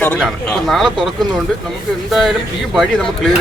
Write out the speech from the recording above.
അപ്പൊ നാളെ തുറക്കുന്നതുകൊണ്ട് നമുക്ക് എന്തായാലും ഈ വഴി നമുക്ക് ക്ലിയർ.